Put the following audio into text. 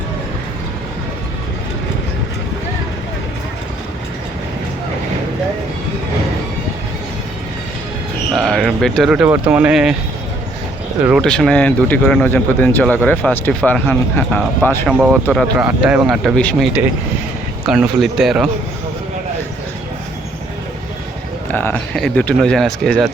আর বেট্টা রুটে বর্তমানে রোটেশনে দুটি করে নৌযান প্রতিদিন চলা করে। ফার্স্টটি ফারহান 5 সম্ভবত রাত্র 8টা এবং 8টা 20 মিনিটে কর্ণফুলী 13। এই দুটো নৌযান আজকে যাচ্ছে।